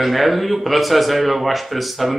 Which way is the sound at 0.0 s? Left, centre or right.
Centre.